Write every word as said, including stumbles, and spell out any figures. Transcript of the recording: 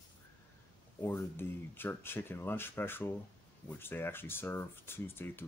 Ordered the jerk chicken lunch special, which they actually serve Tuesday through